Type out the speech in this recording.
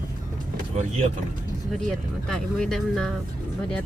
З вар'єтами. З вар'єтами. Так, і ми йдемо на вар'ят.